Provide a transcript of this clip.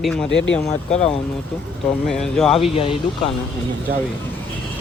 ગાડીમાં radium art કરાવવાનું હતું, તો અમે જો આવી ગયા એ દુકાને અને જાવી.